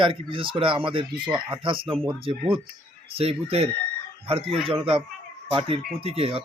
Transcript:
আর কি বিশেষ করে আমাদের 228 নম্বর যে বুথ, সেই বুথের ভারতীয় জনতা পার্টির প্রতীকে।